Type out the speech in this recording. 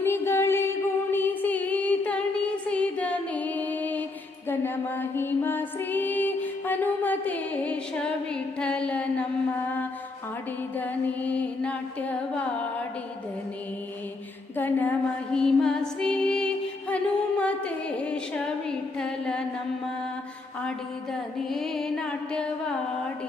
ಮುನಿಗಳಿಗುಣಿಸಿ ತಣಿಸಿದನೆ. ಘನಮಹಿಮ ಶ್ರೀ ಹನುಮತೇಶ ವಿಠಲ ನಮ್ಮ ಆಡಿದನೆ ನಾಟ್ಯವಾಡಿದನೆ. ಘನಮಹಿಮ ಶ್ರೀ ಹನುಮತೇಶ ವಿಠಲ ನಮ್ಮ ಆಡಿದನೆ ನಾಟ್ಯವಾಡಿ.